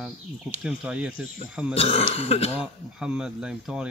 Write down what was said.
Në kuptim të ajetit Muhammed Rasulullah, Muhammed lajmëtari.